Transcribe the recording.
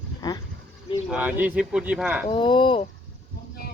ฮะ 20 คูณ 25 โอ้